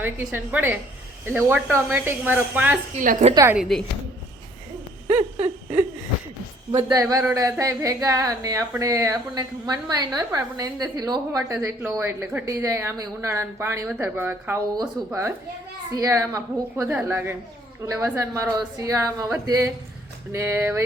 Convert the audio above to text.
Vacation પડે એટલે automatic મારો 5 કિલા ઘટાડી દે. બધા બારોડા થાય ભેગા અને આપણને મનમાં ન હોય પણ આપણને અંદરથી લોહવાટ જ એટલો હોય એટલે ઘટી જાય. આમે ઉનાળાનું પાણી વધારે ભાવે, ખાવું ઓછું ભાવે. શિયાળામાં ભૂખ વધારે લાગે એટલે વજન મારો શિયાળામાં વધે અને.